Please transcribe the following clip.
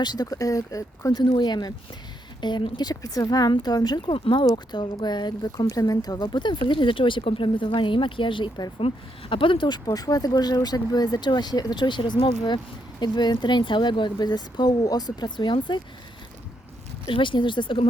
Kontynuujemy. Kiedyś jak pracowałam, to na początku mało kto w ogóle jakby komplementował. Potem faktycznie zaczęło się komplementowanie i makijaży, i perfum, a potem to już poszło, dlatego że już jakby zaczęły się rozmowy jakby na terenie całego jakby zespołu osób pracujących, że właśnie, że to jest